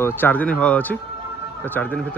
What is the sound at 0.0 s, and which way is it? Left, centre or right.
Speech, centre.